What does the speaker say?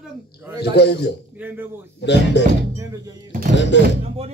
Ilikuwa hivyo. Mirembe bosi. Mlembe. Mirembe ja Yesu. Mlembe.